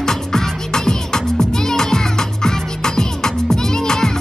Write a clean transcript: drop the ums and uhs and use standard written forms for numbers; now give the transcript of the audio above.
Ани тілің, тілің, ани, ани тілің, тілің.